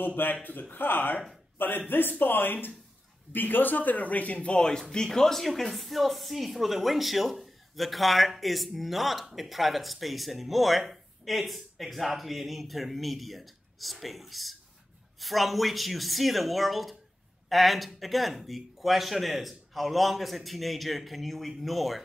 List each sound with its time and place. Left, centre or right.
0.0 s a man's voice: left
4.6 s a woman's voice: centre